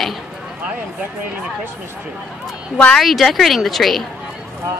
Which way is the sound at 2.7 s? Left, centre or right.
Centre.